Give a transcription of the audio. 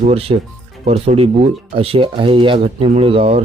वर्षे, परसोडी बु असे आहे. या घटनेमुळे गावावर.